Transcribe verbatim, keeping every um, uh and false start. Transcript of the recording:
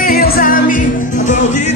Meilleurs amis à bord du